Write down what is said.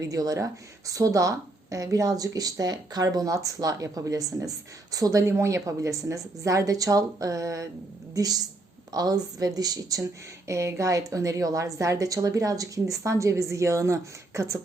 Videolara. Soda, birazcık işte karbonatla yapabilirsiniz. Soda limon yapabilirsiniz. Zerdeçal diş, ağız ve diş için gayet öneriyorlar. Zerdeçala birazcık Hindistan cevizi yağını katıp